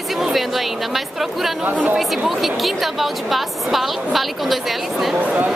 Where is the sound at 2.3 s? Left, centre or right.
Centre.